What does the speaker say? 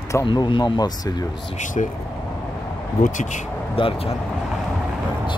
Tam da bundan bahsediyoruz. İşte gotik derken evet.